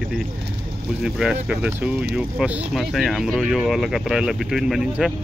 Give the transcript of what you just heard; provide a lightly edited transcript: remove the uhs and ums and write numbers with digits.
अलिकति बुझ्ने प्रयास गर्दछु। यो फर्स्टमा चाहिँ हाम्रो यो अलकत्रालाई बिटुइन भनिन्छ।